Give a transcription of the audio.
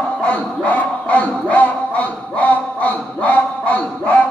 আল্লাহ আল্লাহ আল্লাহ আল্লাহ আল্লাহ।